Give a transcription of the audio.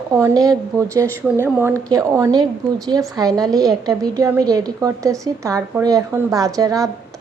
অনেক বুঝে শুনে মনকে অনেক বুঝিয়ে ফাইনালি একটা ভিডিও আমি রেডি করতেছি। তারপরে এখন বাজে রাত।